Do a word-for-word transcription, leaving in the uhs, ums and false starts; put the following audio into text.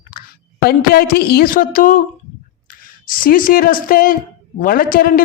Panchayat E ಸ್ವತ್ತು, C C ರಸ್ತೆ, ಒಳಚರಂಡಿ.